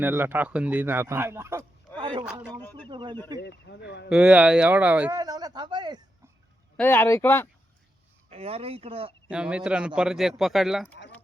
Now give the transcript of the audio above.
याला टाकून देईन आता. ए, एवढा ए, अरे इकडा. अरे इकडं. या मित्रानं परत एक पकडला.